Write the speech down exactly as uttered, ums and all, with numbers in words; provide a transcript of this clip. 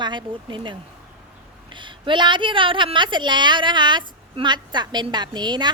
ให้ปุ๊ดนิดหนึ่ง เวลาที่เราทำมัดเสร็จแล้วนะคะ มัดจะเป็นแบบนี้นะ